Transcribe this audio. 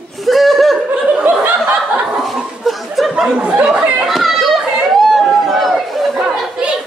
Duchy! Duchy!